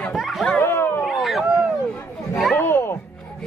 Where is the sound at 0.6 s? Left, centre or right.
Left.